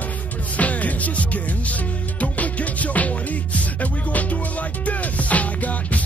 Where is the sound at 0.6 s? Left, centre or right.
Left.